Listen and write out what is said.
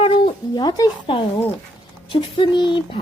이어져 있어요. 죽순이.